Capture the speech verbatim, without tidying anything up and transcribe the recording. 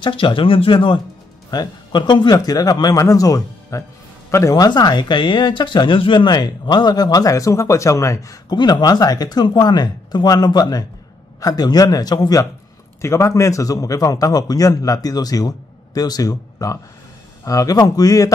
Trắc trở trong nhân duyên thôi. Đấy. Còn công việc thì đã gặp may mắn hơn rồi. Đấy. Và để hóa giải cái trắc trở nhân duyên này, hóa, hóa giải cái xung khắc vợ chồng này, cũng như là hóa giải cái thương quan này, thương quan lâm vận này, hạn tiểu nhân này trong công việc, thì các bác nên sử dụng một cái vòng tam hợp quý nhân là Tỵ Dậu Sửu, Tỵ Dậu Sửu đó. À, cái vòng quý.